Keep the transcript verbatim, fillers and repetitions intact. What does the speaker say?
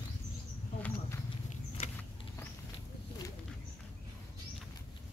ធំមក។